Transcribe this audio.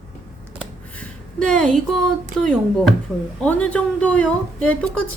네, 이것도 용보음풀. 어느 정도요? 네, 똑같이.